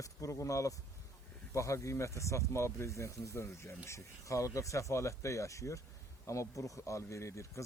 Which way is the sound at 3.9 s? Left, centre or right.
Left.